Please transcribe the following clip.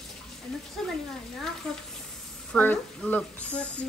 Ano sa man nga na? Fruit Loops.